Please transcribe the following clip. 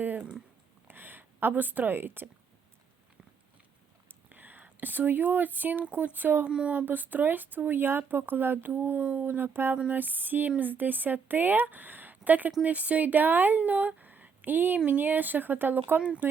Обустроюється. Свою оцінку цьому обустройству я покладу, напевно, 7 з 10, так як не все ідеально, і мені ще хватало комнат.